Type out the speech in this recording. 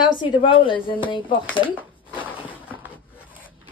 Now see the rollers in the bottom.